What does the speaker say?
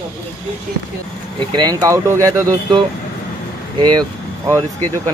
ये crank out हो गया था दोस्तों ये, और इसके जो।